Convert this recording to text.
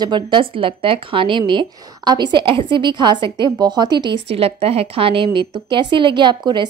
ज़बरदस्त लगता है खाने में। आप इसे ऐसे भी खा सकते हैं, बहुत ही टेस्टी लगता है खाने में। तो कैसी लगी आपको रेसिपी?